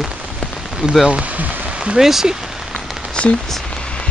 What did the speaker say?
O dela. Vem assim. Sim.